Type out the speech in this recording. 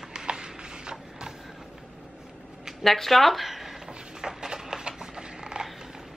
Next job.